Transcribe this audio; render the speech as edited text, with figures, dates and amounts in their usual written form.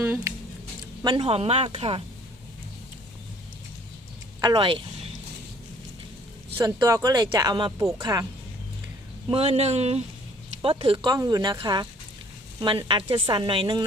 มันหอมมากค่ะ อร่อย ส่วนตัวก็เลยจะเอามาปลูกค่ะ มือหนึ่งก็ถือกล้องอยู่นะคะ มันอาจจะสั่นหน่อยนึง